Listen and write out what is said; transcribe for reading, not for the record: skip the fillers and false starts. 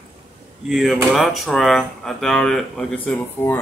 Yeah, but I'll try. I doubt it. Like I said before,